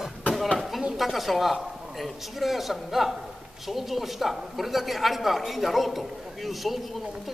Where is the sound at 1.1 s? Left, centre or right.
Centre.